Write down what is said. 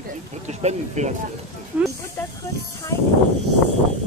Wird zu Spenden finanziert. Butter kurz zeigen.